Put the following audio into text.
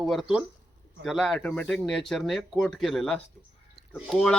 वरतून त्याला automatic नेचरने coat केलेला असतो. तर कोळा.